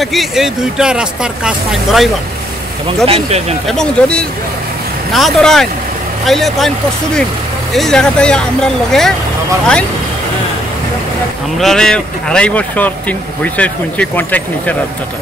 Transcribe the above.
কি এই দুইটা রাস্তার কাজ তাইন ধরাইবা, এবং যদি না ধরাইন তাইলে তাইন পরশুদিন এই জায়গাটাই আমরা লগে তাইন। আমরা 2.5 বছর 3 হয়েছে শুনছি কন্ট্রাক্ট নিচে রাস্তাটা।